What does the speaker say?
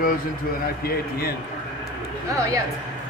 Goes into an IPA at the end. Oh, yeah.